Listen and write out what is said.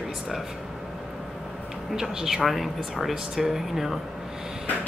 Stuff. And Josh is trying his hardest to, you know,